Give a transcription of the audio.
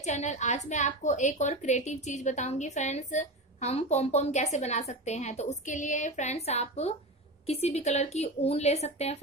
Channel. आज मैं आपको एक और क्रिएटिव चीज बताऊंगी फ्रेंड्स, हम पॉम पॉम कैसे बना सकते हैं। तो उसके लिए फ्रेंड्स आप किसी भी कलर की ऊन ले सकते हैं।